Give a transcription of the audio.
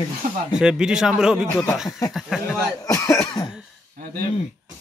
সে British আমলের অভিজ্ঞতা।